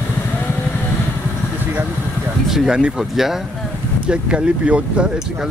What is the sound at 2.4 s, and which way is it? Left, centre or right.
Speech, centre.